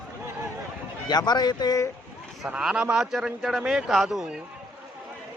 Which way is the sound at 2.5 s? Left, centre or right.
Centre.